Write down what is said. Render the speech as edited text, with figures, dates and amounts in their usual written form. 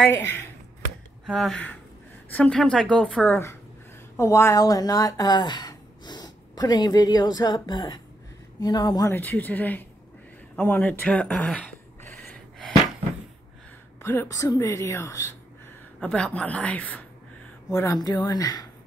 Sometimes I go for a while and not put any videos up, but you know, I wanted to today. I wanted to put up some videos about my life, what I'm doing.